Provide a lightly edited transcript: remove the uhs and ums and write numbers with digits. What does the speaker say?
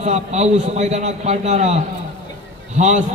पाऊस मैदानात पाडणारा हा.